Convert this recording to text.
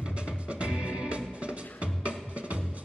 (no speech)